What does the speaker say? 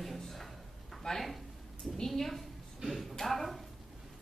¿Vale? Niños sobreexplotados.